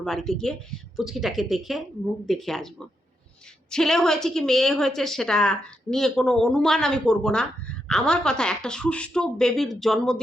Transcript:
বাড়িতে গিয়ে পুচকিটাকে দেখে, মুখ দেখে আসবো। ছেলে হয়েছে কি মেয়ে হয়েছে সেটা নিয়ে কোনো অনুমান আমি করব না। আমার কথা, একটা সুষ্ঠু বেবির জন্ম।